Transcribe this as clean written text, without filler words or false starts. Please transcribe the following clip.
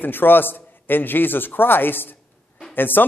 And trust in Jesus Christ. And some